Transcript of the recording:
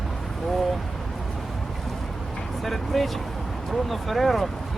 Бо серед притч Бруно Ферреро.